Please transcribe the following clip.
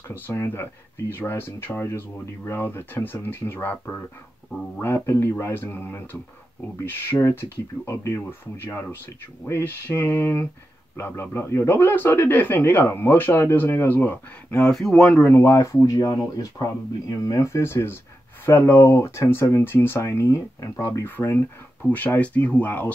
Concerned that these rising charges will derail the 1017's rapidly rising momentum. We'll be sure to keep you updated with Foogiano's situation. Blah, blah, blah. Yo, Double XO did their thing. They got a mugshot of this nigga as well. Now, if you're wondering why Foogiano is probably in Memphis, his fellow 1017 signee and probably friend, Pooh Shiesty, who I also